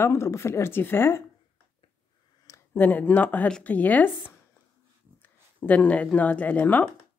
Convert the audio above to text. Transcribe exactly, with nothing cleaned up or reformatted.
مضروبة في الارتفاع. إذا عندنا هذا القياس، إذا عندنا هاد العلامة.